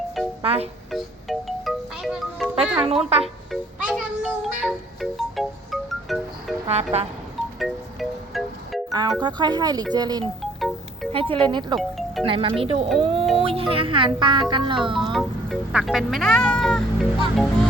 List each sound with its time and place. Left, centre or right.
0.4 s speech: right
0.9 s music: centre
2.8 s speech: right
3.5 s music: centre
6.9 s speech: right
7.6 s music: centre
8.9 s speech: centre
10.4 s music: centre
11.1 s speech: centre
11.8 s music: centre
12.2 s speech: centre
15.1 s speech: centre